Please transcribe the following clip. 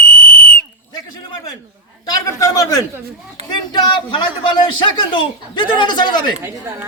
দেখে শুনে মারবেন, টার্গেট করে মারবেন। তিনটা ফালাইতে পারলে সে কিন্তু দ্বিতীয় রাউন্ডে চলে যাবে।